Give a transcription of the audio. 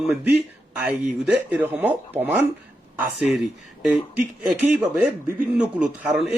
মধ্যে আই গিয়ে দে, এরকমও প্রমাণ আছে এরি। এই ঠিক একইভাবে বিভিন্ন কুলত, কারণ।